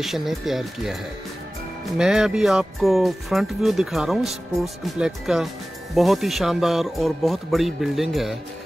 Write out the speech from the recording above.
ने तैयार किया है। मैं अभी आपको फ्रंट व्यू दिखा रहा हूँ स्पोर्ट्स कम्प्लेक्स का। बहुत ही शानदार और बहुत बड़ी बिल्डिंग है।